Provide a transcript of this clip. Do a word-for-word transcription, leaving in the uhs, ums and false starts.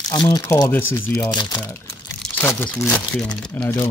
I'm gonna call this as the auto pack. Just have this weird feeling, and I don't.